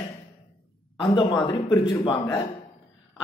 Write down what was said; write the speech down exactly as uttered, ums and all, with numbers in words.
அந்த மாதிரி பிரிச்சிருப்பாங்க.